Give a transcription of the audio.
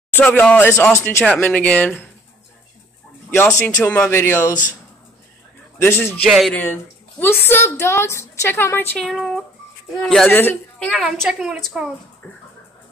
What's up, y'all? It's Austin Chapman again. Y'all seen two of my videos. This is Jaden. What's up, dogs? Check out my channel. Yeah, hang on, I'm checking what it's called.